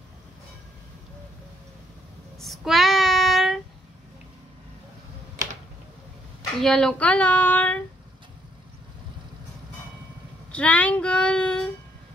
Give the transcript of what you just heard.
Square, yellow color, triangle.